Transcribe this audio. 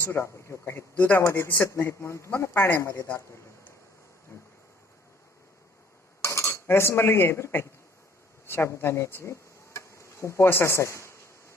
चुरा होईल. हो काही दुधामध्ये दिसत नाहीत म्हणून तुम्हाला पाण्यामध्ये दाखवलं होतं. रसमलाई आहे बरं काही साबुदाण्याची उपवासासाठी.